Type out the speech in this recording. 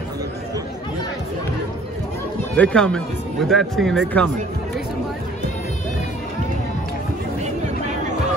They coming. With that team, they coming.